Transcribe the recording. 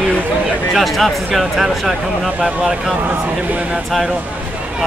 Josh Thompson's got a title shot coming up. I have a lot of confidence in him winning that title.